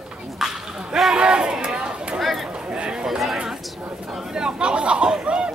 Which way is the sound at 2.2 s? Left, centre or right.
Centre.